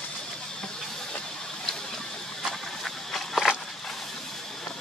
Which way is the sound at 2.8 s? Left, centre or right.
Centre.